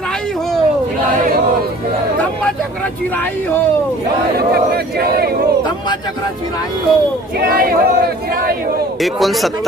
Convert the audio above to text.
चिराई हो, धम्मचक्र चिराई हो, धम्मचक्र चिराई हो. 69.